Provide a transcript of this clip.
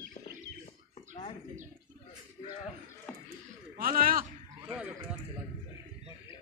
Ball आया।